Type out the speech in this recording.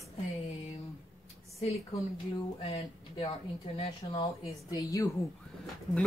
Silicone glue, and they are international, is the UHU glue.